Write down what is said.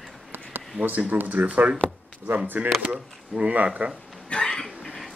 Most Improved Referee, azamutse neza muri uyu mwaka.